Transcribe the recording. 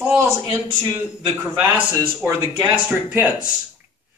Falls into the crevasses or the gastric pits.